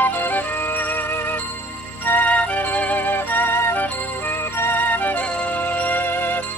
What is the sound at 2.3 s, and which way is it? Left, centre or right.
Music, left.